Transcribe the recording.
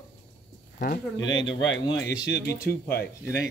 Huh? It ain't the right one. It should be two pipes. It ain't.